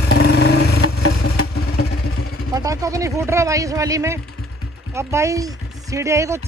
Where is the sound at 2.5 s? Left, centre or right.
Centre.